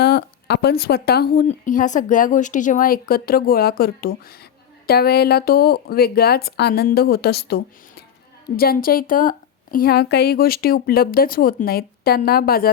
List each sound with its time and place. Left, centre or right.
0.0 s a woman's voice: left